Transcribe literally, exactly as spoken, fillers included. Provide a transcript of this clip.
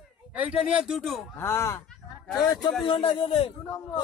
এইটা নিয়ে দুটো। হ্যাঁ, চব্বিশ ঘন্টা চলে।